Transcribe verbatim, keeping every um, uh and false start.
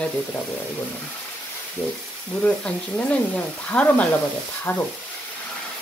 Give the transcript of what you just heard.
되더라고요. 이거는 이게 물을 안 주면은 그냥 바로 말라버려요. 바로.